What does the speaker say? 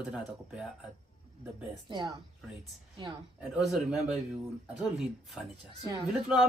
Tena atakupea at the best rates. And also remember, if you at all need furniture, so vile.